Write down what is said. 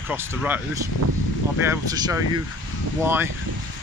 Across the road, I'll be able to show you why.